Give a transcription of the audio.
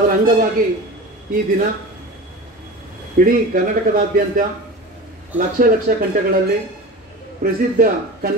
ಅದರ ಅಂಗವಾಗಿ ಈ ದಿನ ಇಡೀ ಕರ್ನಾಟಕದಾದ್ಯಂತ ಲಕ್ಷ ಲಕ್ಷ ಕಂಠಗಳಲ್ಲಿ ಪ್ರಸಿದ್ಧ ಕನ್ನಡ.